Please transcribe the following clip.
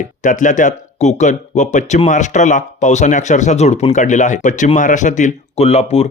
त्यातल्या त्यात कोकण व पश्चिम महाराष्ट्राला पावसाने अक्षरशः झोडपून काढलेला आहे. पश्चिम महाराष्ट्रातील कोल्हापूर,